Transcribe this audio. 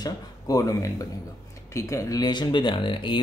Codomain बनेगा, ठीक है। रिलेशन पे ध्यान देना, ए।